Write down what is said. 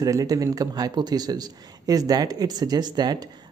Relative income hypothesis is that it suggests that